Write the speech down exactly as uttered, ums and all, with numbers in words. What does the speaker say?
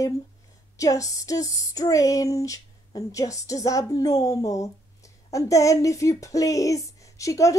Just as strange and just as abnormal. And then, if you please, she got